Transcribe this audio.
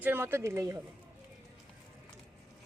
মতো দিলেই হবে।